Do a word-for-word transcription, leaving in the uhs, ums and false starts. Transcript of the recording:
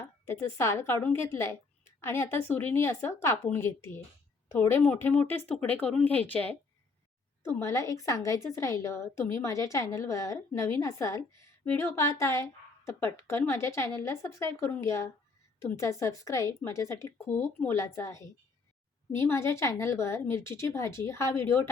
त्याचं साल काढून घेतलं आहे आणि आता सुरीनी असं कापून घेते आहे. थोडे मोठे मोठेच तुकडे करून घ्यायचे आहे. तुम्हाला एक सांगायचंच राहिलं, तुम्ही माझ्या चॅनलवर नवीन असाल, व्हिडिओ पाहताय तर पटकन माझ्या चॅनलला सबस्क्राईब करून घ्या. तुमचा सबस्क्राईब माझ्यासाठी खूप मोलाचा आहे. मी माझ्या चॅनलवर मिरचीची भाजी हा व्हिडिओ.